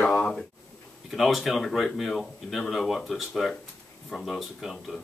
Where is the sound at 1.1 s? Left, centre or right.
Centre.